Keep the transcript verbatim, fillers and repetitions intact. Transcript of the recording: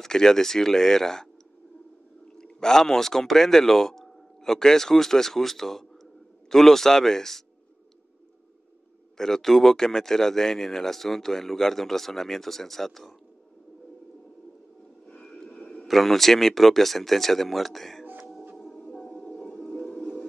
Quería decirle era: Vamos, compréndelo. Lo que es justo es justo. Tú lo sabes. Pero tuvo que meter a Denny en el asunto en lugar de un razonamiento sensato. Pronuncié mi propia sentencia de muerte.